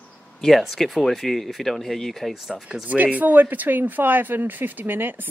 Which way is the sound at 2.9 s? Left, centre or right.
Right.